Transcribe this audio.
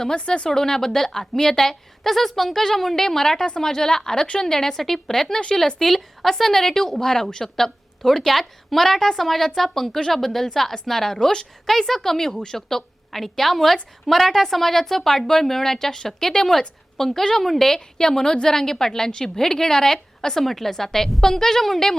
समस्या सोडवण्याबद्दल आत्मीयता आहे. तसंच पंकजा मुंडे मराठा समाजाला आरक्षण देण्यासाठी प्रयत्नशील असतील असं नरेटिव्ह उभा राहू शकतं. थोडक्यात मराठा समाजाचा पंकजाबद्दलचा असणारा रोष काहीसा कमी होऊ शकतो आणि त्यामुळेच मराठा समाजाचं पाठबळ मिळवण्याच्या शक्यतेमुळेच पंकजा मुंडे या मनोज जरांगे पाटलांची भेट घेणार आहेत असं म्हटलं जात आहे. पंकजा मुंडे.